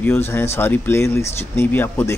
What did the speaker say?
Videos हैं, सारी play list जितनी भी आपको।